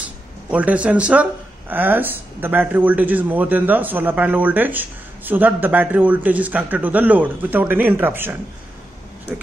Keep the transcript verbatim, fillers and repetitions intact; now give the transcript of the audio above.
Voltage sensor, as the battery voltage is more than the solar panel voltage, so that the battery voltage is connected to the load without any interruption. So